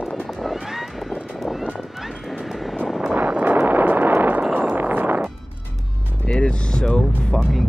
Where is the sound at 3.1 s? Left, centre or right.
Right.